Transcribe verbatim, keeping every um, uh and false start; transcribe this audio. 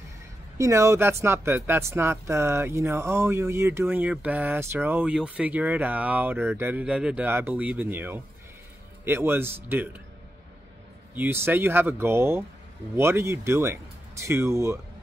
You know, that's not the, that's not the, you know, oh, you, you're doing your best, or oh, you'll figure it out, or da da da da da, I believe in you. It was, dude, you say you have a goal. What are you doing to